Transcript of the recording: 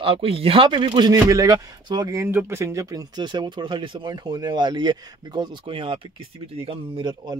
आपको यहाँ पे भी कुछ नहीं मिलेगा। सो अगेन जो पैसेंजर प्रिंसेस है वो थोड़ा सा डिसअपॉइंट होने वाली है, because उसको यहाँ पे किसी भी तरीके का मिरर और